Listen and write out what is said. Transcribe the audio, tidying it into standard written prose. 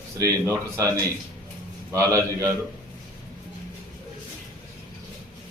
శ్రీ నూకసాని బాలాజీ గారు.